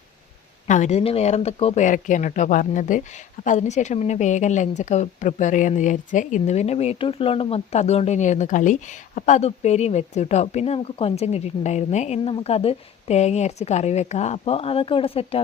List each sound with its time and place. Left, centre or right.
0.7 s speech: left